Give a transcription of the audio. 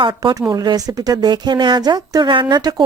চটপট মূল রেসিপিটা দেখে নেওয়া যাক। তো রান্নাটা